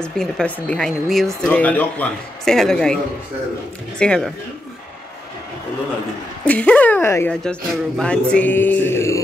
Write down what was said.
Being the person behind the wheels today. Say hello, guy. Say hello. You are just not romantic.